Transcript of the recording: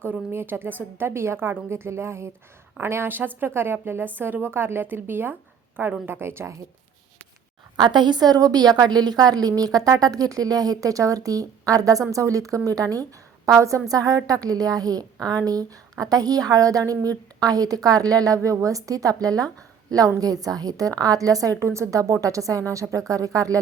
करून मी याच्यातल्या सुद्धा बिया काढून घेतलेल्या आहेत आणि अशाच प्रकारे आपल्याला सर्व कारल्यातील बिया काढून टाकायच्या आहेत. आता ही सर्व बिया काढलेली कारली मी एका ताटात घेतलेली आहे. त्याच्यावरती अर्धा चमचा होईल इतकं मीठ आणि पाव चमचा हळद टाकलेली आहे आणि आता ही हळद आणि मीठ आहे ते कारल्याला व्यवस्थित आपल्याला लावून घ्यायचं आहे. तर आतल्या साईडून सुद्धा बोटाच्या साहाय्याने अशा प्रकारे कारल्याला.